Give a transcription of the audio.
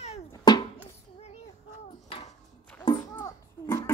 It's really hot. It's hot.